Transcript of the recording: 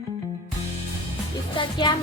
Instagram.